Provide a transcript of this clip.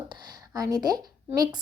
आणि ते मिक्स.